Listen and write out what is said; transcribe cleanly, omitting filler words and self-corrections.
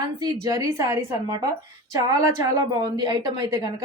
Fancy zari saris అన్నమాట. చాలా చాలా బాగుంది ఐటమ్ అయితే కనుక.